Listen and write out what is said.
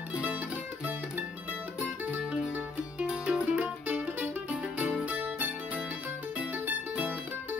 (no speech)